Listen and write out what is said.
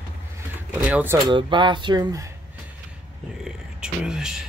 On the outside of the bathroom, your toilet.